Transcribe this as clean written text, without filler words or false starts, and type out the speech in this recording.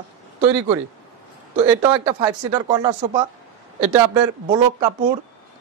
তৈরি করি। তো এটাও একটা 5 seater corner sofa. এটা আপনার ব্লক কাপড়।